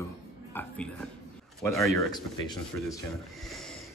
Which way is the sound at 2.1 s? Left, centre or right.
Centre.